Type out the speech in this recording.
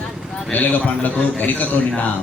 వెలగ పండ్లతో గరికతో నిండిన.